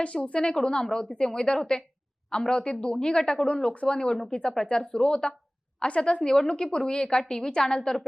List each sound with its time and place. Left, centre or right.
0.0 s a woman's voice: left